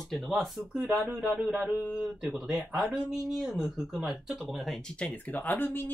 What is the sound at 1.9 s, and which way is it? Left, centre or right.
Speech, centre.